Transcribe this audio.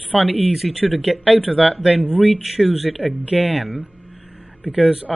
Find it easy too to get out of that, then re-choose it again, because